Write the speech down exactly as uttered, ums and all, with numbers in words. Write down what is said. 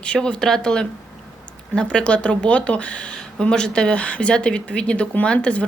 Якщо ви втратили, наприклад, роботу, ви можете взяти відповідні документи,